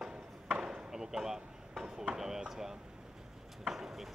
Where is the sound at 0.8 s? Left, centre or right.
Centre.